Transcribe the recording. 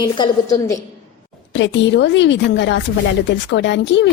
కలుగుతుంది. ప్రతిరోజు ఈ విధంగా రాశి ఫలాలు తెలుసుకోవడానికి.